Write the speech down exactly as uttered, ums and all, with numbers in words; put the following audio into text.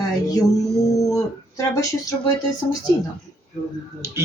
Йому треба щось робити самостійно.